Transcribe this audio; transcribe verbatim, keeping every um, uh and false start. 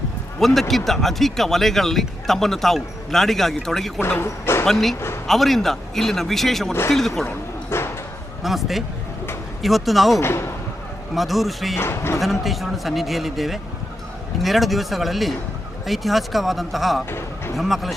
ಒಂದಕ್ಕಿಂತ ಅಧಿಕ ವಲಯಗಳಲ್ಲಿ ತಮ್ಮನ್ನು ತಾವು ನಾಡಿಗಾಗಿ ತೊಡಗಿಕೊಂಡವರು. ಬನ್ನಿ, ಅವರಿಂದ ಇಲ್ಲಿನ ವಿಶೇಷವನ್ನು ತಿಳಿದುಕೊಳ್ಳೋಣ. ನಮಸ್ತೆ. ಇವತ್ತು ನಾವು ಮಧೂರು ಶ್ರೀ ಮದನಂತೇಶ್ವರನ ಸನ್ನಿಧಿಯಲ್ಲಿದ್ದೇವೆ. ಇನ್ನೆರಡು ದಿವಸಗಳಲ್ಲಿ ಐತಿಹಾಸಿಕವಾದಂತಹ ಬ್ರಹ್ಮಕಲಶ.